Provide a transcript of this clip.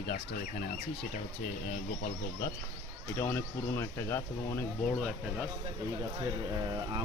গাছটার এখানে আছি সেটা হচ্ছে গোপালভোগ গাছ। এটা অনেক পুরনো একটা গাছ এবং অনেক বড় একটা গাছ। এই গাছের আম।